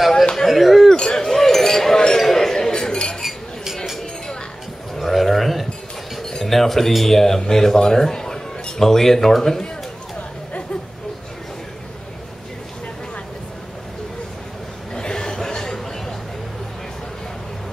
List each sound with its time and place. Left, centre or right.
0.5 s speech: centre
0.9 s speech: centre
1.2 s clink: centre
3.2 s dishes: centre
4.9 s a sound: centre
6.2 s speech: centre
15.0 s chuckle: centre